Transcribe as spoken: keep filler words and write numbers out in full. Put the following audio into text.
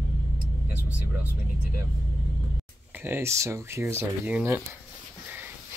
I guess we'll see what else we need to do. Okay, so here's our unit.